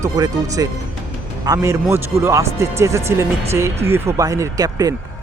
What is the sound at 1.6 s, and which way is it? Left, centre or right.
Speech, right.